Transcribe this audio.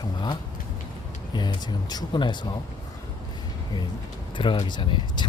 평화. 예, 지금 출근해서 들어가기 전에.